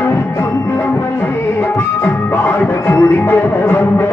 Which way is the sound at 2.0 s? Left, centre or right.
Left.